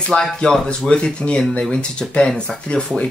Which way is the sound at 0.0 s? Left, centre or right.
Centre.